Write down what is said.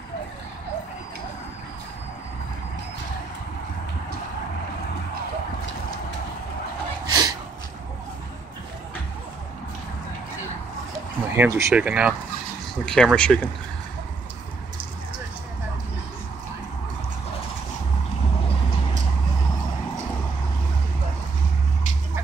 My hands are shaking now. The camera's shaking.